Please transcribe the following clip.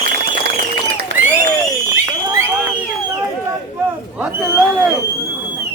వర్ధిల్లాలి.